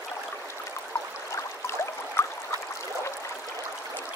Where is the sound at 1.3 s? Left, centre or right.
Left.